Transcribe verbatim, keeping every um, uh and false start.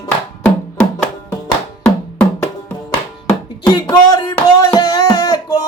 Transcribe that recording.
কি করিব?